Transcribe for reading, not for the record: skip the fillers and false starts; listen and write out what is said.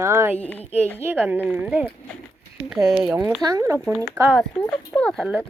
이게 이해가 안 됐는데 그 영상으로 보니까 생각보다 달라.